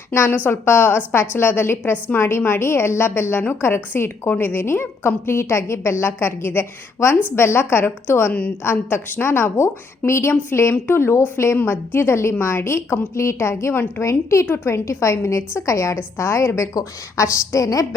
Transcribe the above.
ನಾನು ಸ್ವಲ್ಪ ಸ್ಪ್ಯಾಚುಲಾದಲ್ಲಿ ಪ್ರೆಸ್ ಮಾಡಿ ಮಾಡಿ ಎಲ್ಲ ಬೆಲ್ಲನೂ ಕರಗಿಸಿ ಇಟ್ಕೊಂಡಿದ್ದೀನಿ. ಕಂಪ್ಲೀಟಾಗಿ ಬೆಲ್ಲ ಕರಗಿದೆ. ಒನ್ಸ್ ಬೆಲ್ಲ ಕರಗ್ತು ಅಂದ ತಕ್ಷಣ ನಾವು medium flame to low flame ಮಧ್ಯದಲ್ಲಿ ಮಾಡಿ ಕಂಪ್ಲೀಟಾಗಿ ಒಂದು 20 to 25 minutes ಕೈಯಾಡಿಸ್ತಾ ಇರಬೇಕು ಅಷ್ಟೇ.